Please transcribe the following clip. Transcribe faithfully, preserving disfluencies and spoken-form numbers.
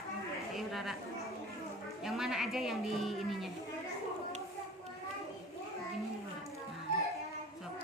Ayo Rara. Yang mana aja yang di ininya? Begini dulu. Nah, sok.